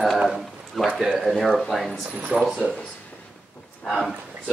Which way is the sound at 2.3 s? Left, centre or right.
Centre.